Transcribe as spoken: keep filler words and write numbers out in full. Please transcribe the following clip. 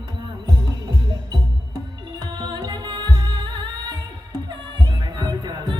ไกล หล่อละลาย ทำไมหาไม่เจอเลย